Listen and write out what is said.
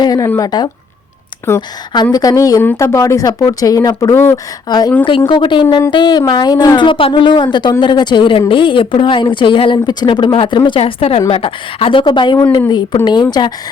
అనమాట. అందుకని ఎంత బాడీ సపోర్ట్ చేయనప్పుడు ఇంకొకటి ఏంటంటే మా ఆయన ఇంట్లో పనులు అంత తొందరగా చేయరండి. ఎప్పుడో ఆయనకు చేయాలనిపించినప్పుడు మాత్రమే చేస్తారనమాట. అదొక భయం ఉండింది. ఇప్పుడు నేను.